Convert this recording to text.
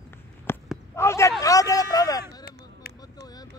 Out.